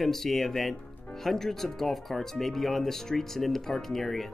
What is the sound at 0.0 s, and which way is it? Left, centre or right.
Speech, centre.